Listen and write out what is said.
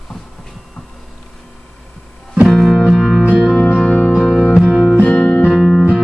(no speech)